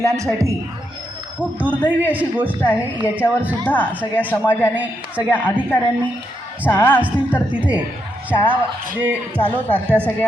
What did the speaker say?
महिलांसाठी खूप दुर्दैवी अशी गोष्ट आहे. याच्यावर सुद्धा सगळ्या समाजाने, सगळ्या अधिकाऱ्यांनी, शाळा असतील तर तिथे शाळा जे चालवतात त्या सगळ्या.